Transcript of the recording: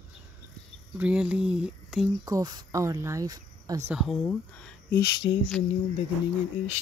Really think of our life as a whole. Each day is a new beginning and each